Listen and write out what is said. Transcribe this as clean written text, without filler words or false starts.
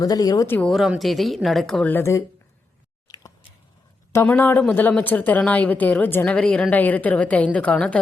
முதல் 21ஆம் தேதி நடக்கவுள்ளது. தமிழ்நாடு முதலமைச்சர் திறனாய்வு தேர்வு ஜனவரி 2025க்கான.